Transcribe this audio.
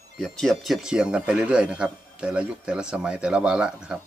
เปรียบเทียบเทียบเคียงกันไปเรื่อยๆนะครับ แต่ละยุคแต่ละสมัยแต่ละวาระนะครับ